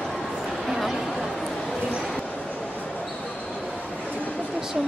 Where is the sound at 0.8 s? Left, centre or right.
Centre.